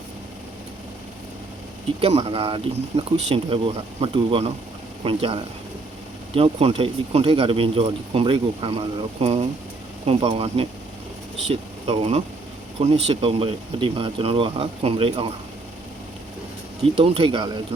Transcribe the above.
ဒီကက်မှာကဒီနှစ်ခုယှဉ်တွဲဖို့ကမတူပေါ့နော်ခွန်ကြတာဒီတော့ခွန်ထိပ်ဒီခွန်ထိပ်ကတပင်ကျော်ဒီခွန် break ကိုဖမ်းမှာဆိုတော့ခွန်ခွန်ပါဝါ2 8 3နော်ခွန်2 8 3 break ဒီမှာကျွန်တော်တို့ကခွန် break အောင်ဒီ3ထိပ်ကလည်းကျွန်